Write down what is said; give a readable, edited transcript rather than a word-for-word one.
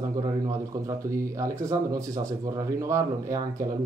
Ancora rinnovato il contratto di Alex Sandro, non si sa se vorrà rinnovarlo e anche alla luce